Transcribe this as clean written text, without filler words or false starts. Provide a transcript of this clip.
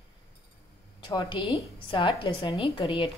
6થી 7 લસણની કળી એડ.